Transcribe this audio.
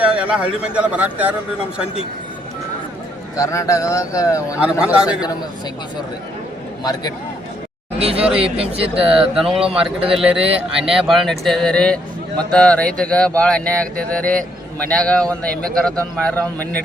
ಎಲ್ಲ ಹಳ್ಳಿ ಮಂದಿ ಎಲ್ಲ ಬರಾಕ್ ತಯಾರಲ್ರಿ ನಮ್ಮ ಸಂತಿಗೆ. ಕರ್ನಾಟಕದಾಗ ಅದು ಬಂದ್ ಆಗ್ಬೇಕು. ನಮ್ಮ ಸಂಕೇಶ್ವರ ರೀ ಮಾರ್ಕೆಟ್. ಸಂಕೇಶ್ವರ APMC ದನಗಳು ಮಾರ್ಕೆಟ್ದಲ್ಲಿ ರೀ ಅನ್ಯಾಯ ಭಾಳ ನಡೀತಾ ಇದೆ ರೀ. ಮತ್ತು ರೈತಗೆ ಭಾಳ ಅನ್ಯಾಯ ಆಗ್ತಿದೆ ರೀ. ಮನ್ಯಾಗ ಒಂದು ಎಮ್ಮೆ ಕರ ತಂದು ಮಾರ ಒಂದು ಮನೆ.